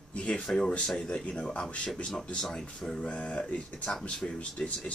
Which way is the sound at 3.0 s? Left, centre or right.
Left.